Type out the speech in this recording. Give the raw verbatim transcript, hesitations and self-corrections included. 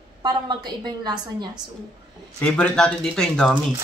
Parang magkaiba yung lasa niya. So, favorite natin dito, Indomie.